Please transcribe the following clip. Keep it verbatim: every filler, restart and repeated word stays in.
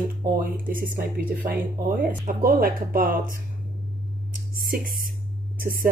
Oil. This is my beautifying oil. I've got like about six to seven.